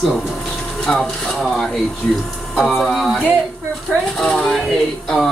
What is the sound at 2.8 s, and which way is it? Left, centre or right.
Speech, centre.